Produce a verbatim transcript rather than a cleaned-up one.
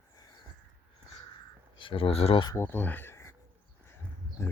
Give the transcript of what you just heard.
Się rozrosło to jak.